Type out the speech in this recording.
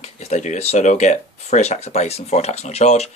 if they do this, so they'll get 3 attacks at base and 4 attacks on a charge.